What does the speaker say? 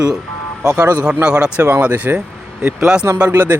অকারজ ঘটনা ঘটাচ্ছে বাংলাদেশে। এই প্লাস নাম্বারগুলো।